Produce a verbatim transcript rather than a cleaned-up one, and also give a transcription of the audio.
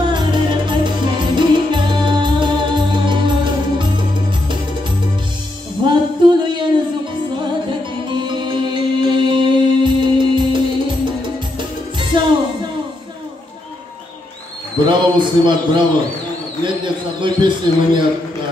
Браво, Муслимат, браво! Нет, нет, с одной песни мы не от...